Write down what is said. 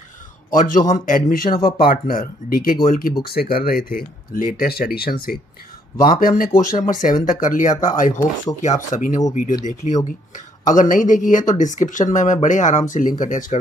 और जो हम admission of a partner DK Goyal की बुक से कर रहे थे, लेटेस्ट एडिशन से, वहाँ पे हमने क्वेश्चन नंबर 7 तक कर लिया था। I hope so कि आप सभी ने वो वीडियो देख ली होगी। अगर नहीं देखी है तो डिस्क्रिप्शन में मैं बड़े आराम से लिंक अटैच कर।